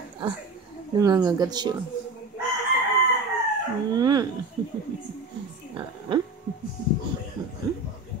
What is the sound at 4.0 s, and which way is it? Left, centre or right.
Speech, centre.